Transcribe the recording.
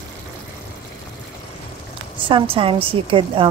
Sometimes you could